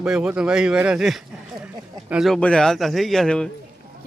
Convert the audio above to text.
ભાઈ હોતો વાહી વાર્યા છે. આ જો બધા હાલતા થઈ ગયા છે હવે.